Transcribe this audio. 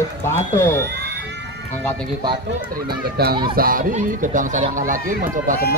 Pato angkat tinggi Pato, terima Gedang Sari, Gedang Sari angkat lagi mencoba.